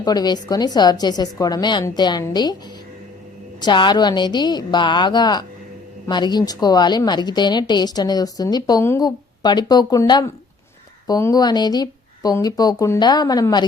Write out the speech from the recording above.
పొడి వేసుకొని సర్వ్ చేసేసుకోవడమే, అంతే అండి. చారు అనేది బాగా మరిగించుకోవాలి, మరిగితేనే టేస్ట్ అనేది వస్తుంది. పొంగు పడిపోకుండా, పొంగు అనేది పొంగిపోకుండా మనం.